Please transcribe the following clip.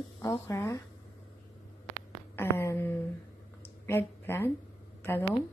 Okra, and eggplant, talong.